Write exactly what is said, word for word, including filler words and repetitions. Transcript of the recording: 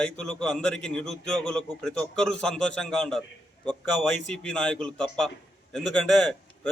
రైతులకు అందరికీ, నిరుద్యోగులకు ప్రతి ఒక్కరూ సంతోషంగా ఉన్నారు, ఒక్క వైసీపీ నాయకులు తప్ప. ఎందుకంటే.